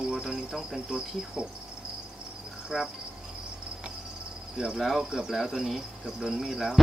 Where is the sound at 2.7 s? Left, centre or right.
Centre.